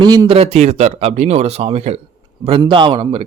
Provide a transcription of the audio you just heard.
முனீந்திர தீர்த்தர் அப்படின்னு ஒரு சுவாமிகள் பிருந்தாவனம்.